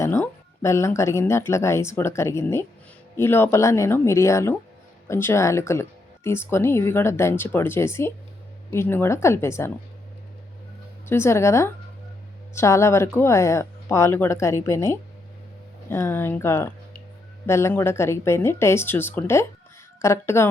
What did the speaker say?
బెల్లం కరిగింది, అట్లాగే ఐస్ కూడా కరిగింది. ఈ లోపల నేను మిరియాలు, కొంచెం యాలకులు తీసుకొని ఇవి కూడా దంచి పొడి చేసి వీటిని కూడా కలిపేశాను. చూసారు కదా, చాలా వరకు పాలు కూడా కరిగిపోయినాయి, ఇంకా బెల్లం కూడా కరిగిపోయింది. టేస్ట్ చూసుకుంటే కరెక్ట్గా.